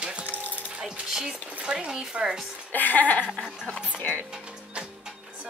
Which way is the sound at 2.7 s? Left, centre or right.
Left.